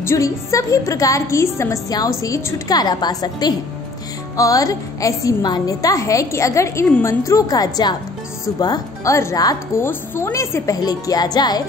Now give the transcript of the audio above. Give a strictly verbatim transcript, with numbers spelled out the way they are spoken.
जुड़ी सभी प्रकार की समस्याओं से छुटकारा पा सकते हैं। और ऐसी मान्यता है कि अगर इन मंत्रों का जाप सुबह और रात को सोने से पहले किया जाए।